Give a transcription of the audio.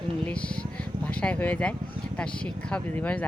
English ভাষায় হয়ে যায়। তার শিক্ষক দিবস।